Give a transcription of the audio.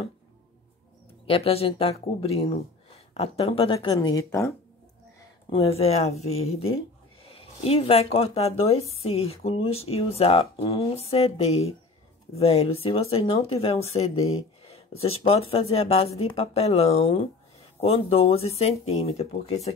Que é pra gente tá cobrindo a tampa da caneta, um EVA verde. E vai cortar dois círculos e usar um CD velho. Se vocês não tiver um CD, vocês podem fazer a base de papelão com 12 centímetros, porque isso aqui